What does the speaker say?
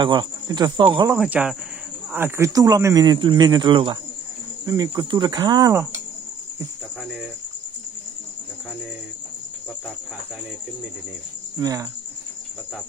ก็จะซองเขาลองจะ คือตู้เราไม่มีในตลกอ่ะ ไม่มีกูตู้ราคาหรอ တခါနေပတာဖာစာနေတမီနေ เนี่ย ပတာ။